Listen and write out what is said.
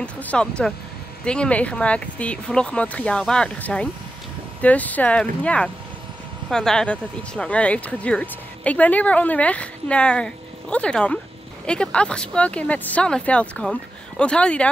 Interessante dingen meegemaakt die vlogmateriaal waardig zijn. Dus ja, vandaar dat het iets langer heeft geduurd. Ik ben nu weer onderweg naar Rotterdam. Ik heb afgesproken met Sanne Veldkamp. Onthoud die naam.